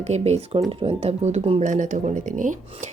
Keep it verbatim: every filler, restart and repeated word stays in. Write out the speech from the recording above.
ಬೇಯಿಸ್ಕೊಂಡಿರುವಂಥ ಬೂದುಗುಂಬಳನ ತೊಗೊಂಡಿದ್ದೀನಿ.